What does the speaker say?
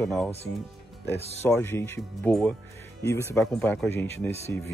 Assim, é só gente boa e você vai acompanhar com a gente nesse vídeo.